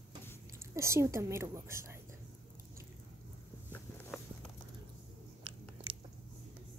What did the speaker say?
Let's see what the middle looks like.